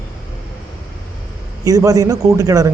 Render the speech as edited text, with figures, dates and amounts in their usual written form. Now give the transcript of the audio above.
இது பார்த்திங்கன்னா கூட்டு கிணறுங்க.